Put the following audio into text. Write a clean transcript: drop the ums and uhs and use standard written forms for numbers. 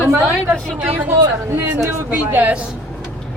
Знаєте, що ти його не обійдеш.